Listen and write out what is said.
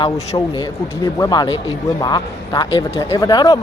ကိုရှုံးတယ်အခုဒီနေ့ပွဲမှာလည်းအိမ်ပွဲမှာဒါ Everton တော့